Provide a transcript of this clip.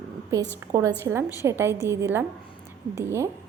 Paste করেছিলাম সেটাই দিয়ে দিলাম। দিয়ে।